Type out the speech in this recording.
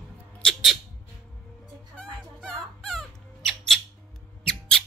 ចេះខឹងម៉ាក់ចោះចោ។